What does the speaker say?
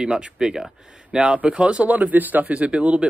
Much bigger. Now, because a lot of this stuff is a little bit